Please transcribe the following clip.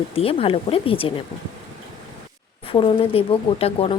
দিয়ে ভালো করে ভেজে নেব। ফোড়নে দেব গোটা গরম।